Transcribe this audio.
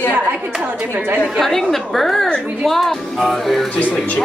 Yeah, I could tell a difference. I think cutting the bird. Wow. They're just like chicken.